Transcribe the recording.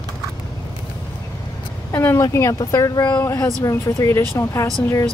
And then looking at the third row, it has room for 3 additional passengers.